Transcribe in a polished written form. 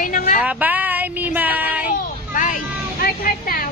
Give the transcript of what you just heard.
Ah, bye, Mimay. Bye. Heart, heart.